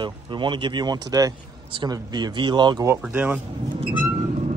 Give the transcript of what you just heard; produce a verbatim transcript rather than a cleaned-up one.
We want to give you one today. It's gonna be a vlog of what we're doing.